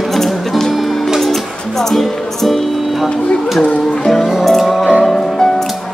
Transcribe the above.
박도영.